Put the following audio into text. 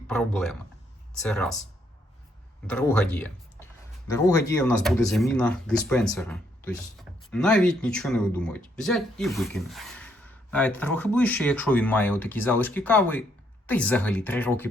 Проблеми. Це раз. Друга дія. Друга дія у нас буде заміна диспенсера. Тобто навіть нічого не видумують. Взять і викинуть. Давайте трохи ближче, якщо він має отакі залишки кави, та й взагалі 3 роки.